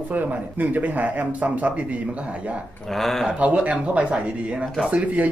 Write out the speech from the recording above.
เฟอร์มาเนี่ยหนึ่งจะไปหา amp sub ดีๆ มันก็หายาก หา power amp เข้าไปใส่ดีๆใช่ไหมจะซื้อที